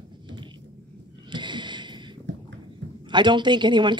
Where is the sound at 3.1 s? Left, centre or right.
Centre.